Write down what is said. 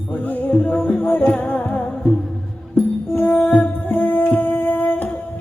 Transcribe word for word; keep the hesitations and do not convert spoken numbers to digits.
สีรุ่งราม งามแท้